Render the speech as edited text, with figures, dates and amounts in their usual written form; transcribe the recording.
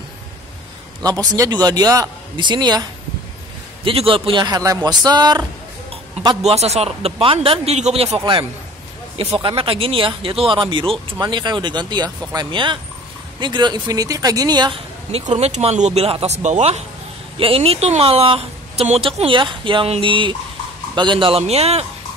Lampu senja juga dia di sini ya. Dia juga punya headlamp washer, 4 buah sensor depan, dan dia juga punya fog lamp. Ya fog lampnya kayak gini ya, dia tuh warna biru, cuman ini kayak udah ganti ya fog lampnya. Ini grill Infinity kayak gini ya. Ini chrome-nya cuma dua bilah atas bawah. Yang ini tuh malah cembung-cekung ya, yang di bagian dalamnya.